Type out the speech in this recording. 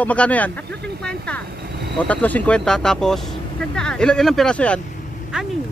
Magkano yan? 3.50. O, 3.50 tapos 100. Ilang piraso yan? 6.